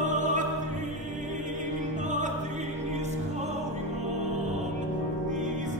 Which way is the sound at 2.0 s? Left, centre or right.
Centre.